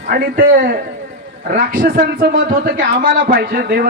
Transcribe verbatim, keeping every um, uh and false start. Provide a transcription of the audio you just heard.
आणि ते राक्षसांचं मत होतं की आम्हाला पाहिजे देव.